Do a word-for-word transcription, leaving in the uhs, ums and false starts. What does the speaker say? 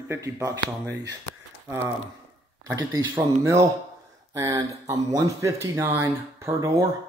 fifty bucks on these. Um, I get these from the mill, and I'm one fifty-nine per door.